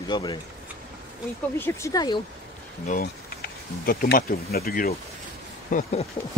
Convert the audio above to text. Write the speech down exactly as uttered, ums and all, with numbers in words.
Dobre. Ujkowi się przydają. No, do tomatów na drugi rok.